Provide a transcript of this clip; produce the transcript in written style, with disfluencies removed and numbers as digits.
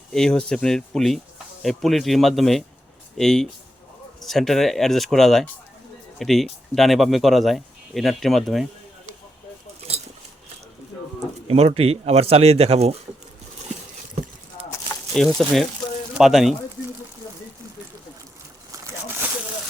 এই হচ্ছে আপনার পুলি। এই পুলিটির মাধ্যমে এই সেন্টারে অ্যাডজাস্ট করা যায়, এটি ডানে বামে করা যায় এই নাটটির মাধ্যমে। এই মোটরটি আবার চালিয়ে দেখাবো। এই হচ্ছে আপনার পাদানি।